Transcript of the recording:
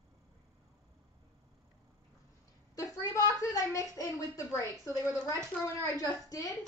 The free boxes I mixed in with the break. So they were the retro winner I just did.